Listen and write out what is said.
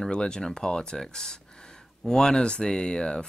Religion and politics. One is the